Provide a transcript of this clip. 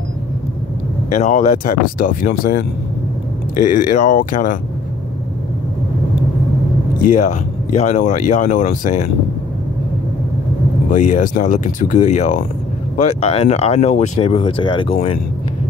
And all that type of stuff. You know what I'm saying? It all kind of, yeah, y'all know what I'm saying. But yeah, it's not looking too good, y'all. But I know which neighborhoods I got to go in.